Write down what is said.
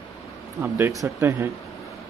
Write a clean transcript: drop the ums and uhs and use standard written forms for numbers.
आप देख सकते हैं।